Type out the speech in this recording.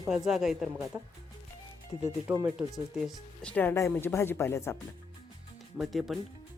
जागा आहे तर मग आता तिथं ते टोमॅटोचं ते स्टँड आहे, म्हणजे भाजीपाल्याचं आपलं, मग ते पण.